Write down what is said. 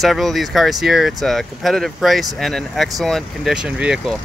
Several of these cars here. It's a competitive price and an excellent condition vehicle.